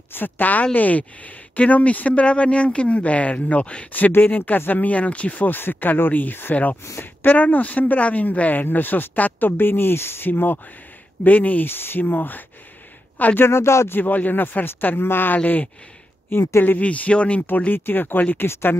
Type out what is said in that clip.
Tale che non mi sembrava neanche inverno, sebbene in casa mia non ci fosse calorifero, però non sembrava inverno e sono stato benissimo, benissimo. Al giorno d'oggi vogliono far star male in televisione, in politica, quelli che stanno